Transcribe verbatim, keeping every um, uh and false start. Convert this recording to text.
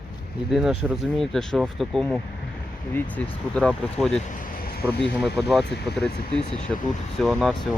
Єдине, що розумієте, що в такому віці скутера приходять з пробігами по двадцять, по тридцять тисяч, а тут всього-навсього.